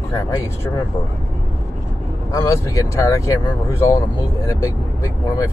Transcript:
Crap, I used to remember. I must be getting tired. I can't remember who's all in a movie, in a big, big one of my